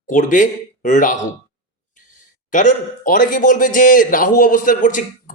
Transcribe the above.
করবে রাহু। কারণ অনেকেই বলবে যে রাহু অবস্থান করছে।